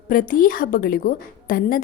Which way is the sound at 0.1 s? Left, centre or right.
Left.